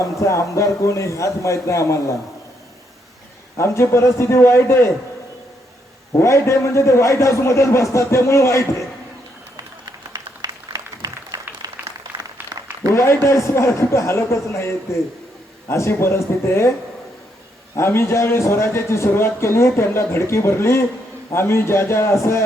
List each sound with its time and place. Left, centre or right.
0.0 s a man's voice: left
3.6 s a man's voice: left
6.1 s a man's voice: left
10.1 s applause: right
12.9 s a man's voice: left
17.7 s a man's voice: left